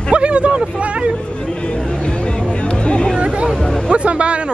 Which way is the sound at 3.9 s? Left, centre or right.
Right.